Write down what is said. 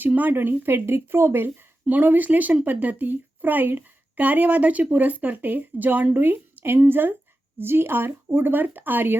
मांडणी Friedrich Froebel, मनोविश्लेषण पद्धती Freud, कार्यवादाचे पुरस्कर्ते John Dewey, Angel, G. R. Woodworth Arya.